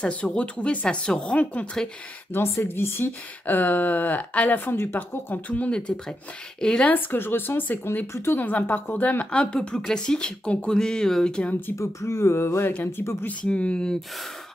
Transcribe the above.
Ça se retrouvait, ça se rencontrait dans cette vie-ci, à la fin du parcours quand tout le monde était prêt. Et là, ce que je ressens, c'est qu'on est plutôt dans un parcours d'âme un peu plus classique, qu'on connaît, qui est un petit peu plus, voilà, qui est un petit peu plus